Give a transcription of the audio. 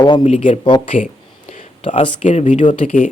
আওয়ামী লীগের পক্ষে। তো আজকের ভিডিও থেকে।